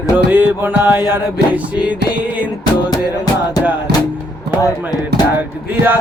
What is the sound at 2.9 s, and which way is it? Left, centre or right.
Music, left.